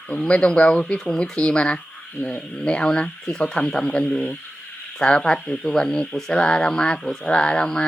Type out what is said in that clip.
ไม่ต้องไปเอาพิธีมานะ ไม่เอานะที่เขาทำกันอยู่ สารพัดอยู่ทุกวันนี้กุศลธรรมากุศลธรรมา